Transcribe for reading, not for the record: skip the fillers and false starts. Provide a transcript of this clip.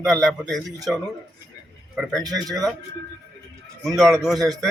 లేకపోతే ఎందుకు ఇచ్చావు నువ్వు? మరి పెన్షన్ ఇచ్చు కదా. ముందు వాళ్ళు దోసేస్తే.